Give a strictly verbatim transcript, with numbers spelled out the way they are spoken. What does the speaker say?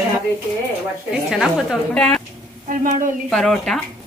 ಚೆನ್ನಾಗಿ ಗೊತ್ತಾಗ. ಪರೋಟ.